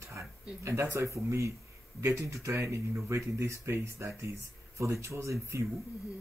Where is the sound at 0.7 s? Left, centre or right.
Right.